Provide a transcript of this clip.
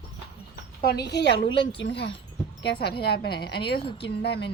ตอนนี้แค่อยากรู้เรื่องกินค่ะ แกสาธยายไปไหน อันนี้ก็คือกินได้ไหม?